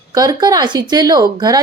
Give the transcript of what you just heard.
कर्क राशीचे लोक घरात.